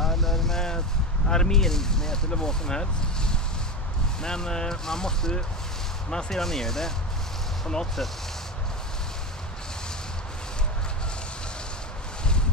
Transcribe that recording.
Eller med armeringsnät eller vad som helst. Men man måste massera ner det på något sätt.